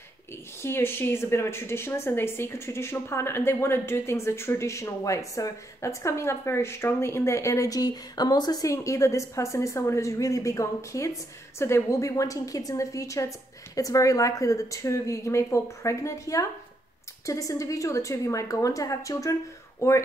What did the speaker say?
He or she is a bit of a traditionalist and they seek a traditional partner and they want to do things the traditional way. So that's coming up very strongly in their energy. I'm also seeing either this person is someone who's really big on kids, so they will be wanting kids in the future. It's very likely that the two of you, you may fall pregnant here to this individual. The two of you might go on to have children, or